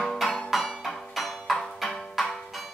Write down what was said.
(no speech)